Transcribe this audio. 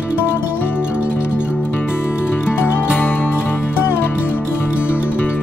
(no speech)